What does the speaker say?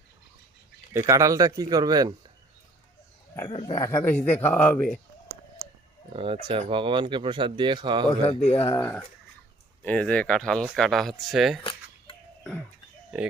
এই কাঁঠালটা কি করবেন? একাদশীতে খাওয়া হবে। আচ্ছা, ভগবানকে প্রসাদ দিয়ে খাওয়া হবে। প্রসাদ দিয়ে, হ্যাঁ। এই যে কাঁঠাল কাটা হচ্ছে, এই।